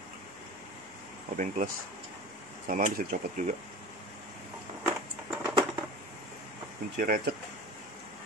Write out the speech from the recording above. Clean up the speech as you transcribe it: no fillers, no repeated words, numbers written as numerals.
Obeng plus sama bisa dicopot juga. Kunci ratchet.